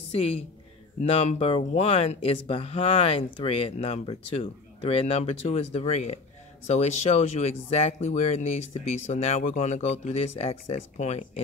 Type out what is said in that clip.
See, number 1 is behind thread number 2. Thread number 2 is the red. So it shows you exactly where it needs to be. So now we're going to go through this access point.